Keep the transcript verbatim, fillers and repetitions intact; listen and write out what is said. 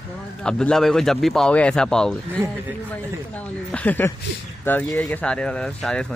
अब्दुल्ला भाई को जब भी पाओगे ऐसा पाओगे। तब ये है कि सारे सारे।